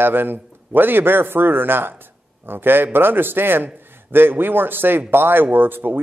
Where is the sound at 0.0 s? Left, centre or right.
Right.